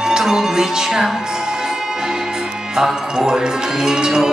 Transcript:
В трудный час, а коль придет.